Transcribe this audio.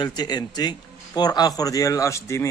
TNT، port آخر ديال HDMI.